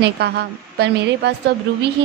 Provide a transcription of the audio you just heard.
ने कहा, पर मेरे पास तो अब रूबी ही।